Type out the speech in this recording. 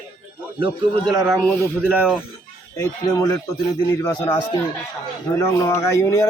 লক্ষ্মীপুর জেলার রামগঞ্জ উপজেলায়ও এই তৃণমূলের প্রতিনিধি নির্বাচন আজকে 2 নং নোয়াগাঁ ইউনিয়ন।